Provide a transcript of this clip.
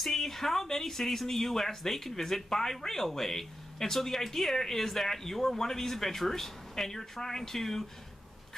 See how many cities in the U.S. they can visit by railway. And so the idea is that you're one of these adventurers, and you're trying to